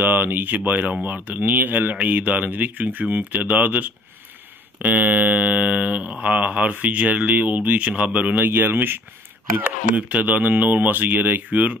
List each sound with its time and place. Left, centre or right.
0.0 s speech: right
8.5 s speech: right
9.6 s speech: right